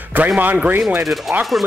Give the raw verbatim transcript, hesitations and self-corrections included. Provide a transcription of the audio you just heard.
Draymond Green landed awkwardly.